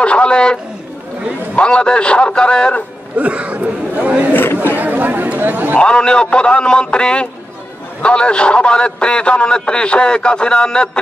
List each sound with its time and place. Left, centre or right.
0.0 s a man's voice: left
3.2 s a sound: right
4.3 s speech: left
4.7 s speech: right
5.8 s a man's voice: centre